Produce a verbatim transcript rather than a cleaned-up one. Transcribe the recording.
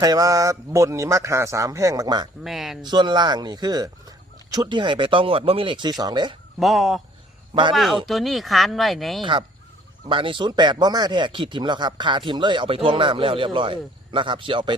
ให้ว่าบนนี่มักหาสามแห้งมาก แมน ๆ ส่วนล่างนี่คือ ชุดที่ให้ไปต้องงวดบ่มีเลขสี่สองเด้ บอเพราะว่าเอาตัวนี้ค้านไว้ไหน ครับ บาทนี้ศูนย์แปดบ่มาแท้ขีดทิมแล้วครับขาทิมเลยเอาไปท่วงน้ำแล้วเรียบร้อยนะครับสิเอาไป